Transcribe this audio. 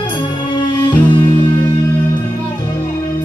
(no speech)